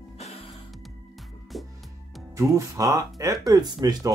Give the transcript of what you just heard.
Du veräppelst mich doch.